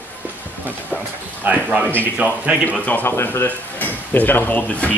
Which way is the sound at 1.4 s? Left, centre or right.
Right.